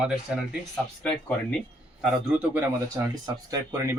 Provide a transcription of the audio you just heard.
আমাদের চ্যানেলটি সাবস্ক্রাইব করেননি তারা দ্রুত করে আমাদের চ্যানেলটি সাবস্ক্রাইব করে নেবেন।